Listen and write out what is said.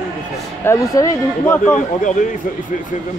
Vous savez, donc moi quand... Regardez, il fait